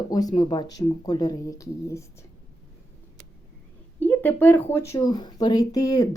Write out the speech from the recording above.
Ось ми бачимо кольори, які є. І тепер хочу перейти.